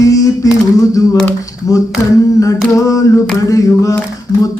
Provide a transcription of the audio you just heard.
ಪೀಪಿ ಊದುವ, ಮುತ್ತಣ್ಣ ಡೋಲು ಬಡೆಯುವ.